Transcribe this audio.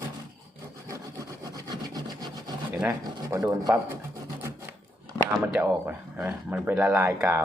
เห็นไหมพอโดนปั๊บ กาวมันจะออกนะเห็นไหมมันไปละลายกาว